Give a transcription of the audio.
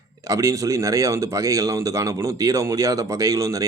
அப்படின்னு சொல்லி நிறையா வந்து பகைகள்லாம் வந்து காணப்படும். தீர முடியாத பகைகளும் நிறைய.